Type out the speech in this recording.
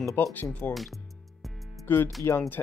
On the boxing forums, good young